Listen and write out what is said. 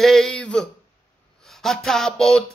I talk about